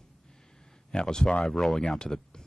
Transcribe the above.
Atlas V rolling out to the